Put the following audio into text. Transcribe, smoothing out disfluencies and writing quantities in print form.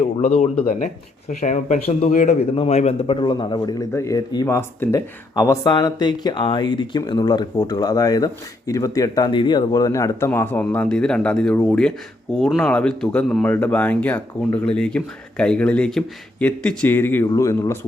ഉള്ളതുകൊണ്ട് തന്നെ ക്ഷേമ പെൻഷൻ തുകയുടെ വിതരണവുമായി ബന്ധപ്പെട്ടുള്ള നടപടികൾ ഇത് ഈ മാസത്തിന്റെ അവസാനത്തേക്ക് ആയിരിക്കും എന്നുള്ള റിപ്പോർട്ടുകൾ, അതായത് 28-ാം തീയതി, അതുപോലെ തന്നെ അടുത്ത മാസം 1-ാം തീയതി, 2-ാം തീയതിയോടുകൂടിയ പൂർണ്ണ അളവിൽ തുക നമ്മളുടെ ബാങ്ക് അക്കൗണ്ടുകളിലേക്കും കൈകളിലേക്കും എത്തിച്ചേരുകയുള്ളൂ എന്നുള്ള.